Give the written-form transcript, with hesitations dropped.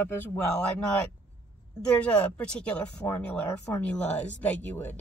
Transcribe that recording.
Up as well. I'm not, there's a particular formula or formulas that you would